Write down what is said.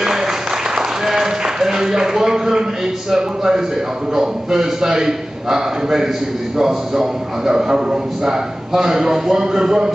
Yes, there we go. Welcome. It's, what day is it? I've forgotten. Thursday. I can barely see with these glasses on. I know how wrong's that. Hello everyone. Welcome. Welcome.